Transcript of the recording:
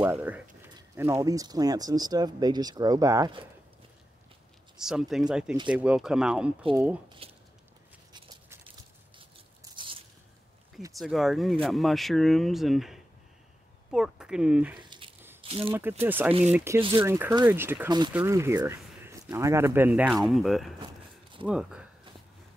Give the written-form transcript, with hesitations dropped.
Weather. And all these plants and stuff, they just grow back. Some things I think they will come out and pull. Pizza garden, you got mushrooms and pork, and then look at this. I mean, the kids are encouraged to come through here. Now I got to bend down, but look.